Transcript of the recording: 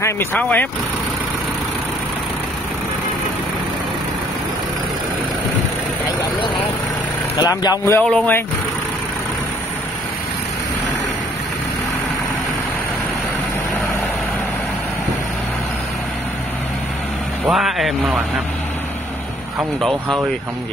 26F. Làm vòng vô luôn em. Quá êm các bạn ha, không đổ hơi không gì.